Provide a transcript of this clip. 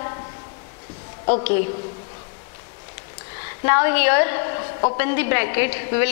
Okay. Now here open the bracket, we will